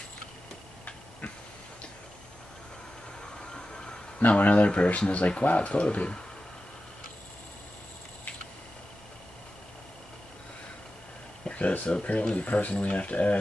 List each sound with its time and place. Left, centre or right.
3.2 s a sound: left
4.3 s speech: left
11.4 s speech: left